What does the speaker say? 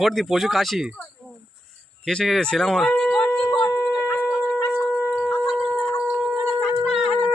ভর্তি প্রচুর কাশি কেসে গেছে ছিলাম।